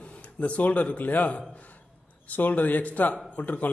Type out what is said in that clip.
இந்த ஷோல்டர் இருக்கு இல்லையா, ஷோல்டர் எக்ஸ்ட்ரா விட்டுருக்கோம்.